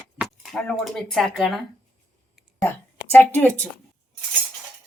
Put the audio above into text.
രണ്ടും കൂടി മിക്സ് ആക്കുകയാണ്. ചട്ടി വെച്ചു.